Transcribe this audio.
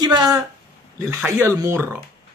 بقى للحقيقة المرة.